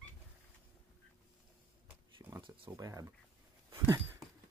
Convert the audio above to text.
She wants it so bad.